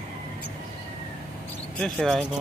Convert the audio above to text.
Sisirain ko.